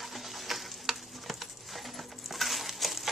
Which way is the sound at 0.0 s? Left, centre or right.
Centre.